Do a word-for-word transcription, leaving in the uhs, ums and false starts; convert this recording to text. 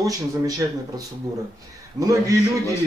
Очень замечательная процедура. Многие Да, люди.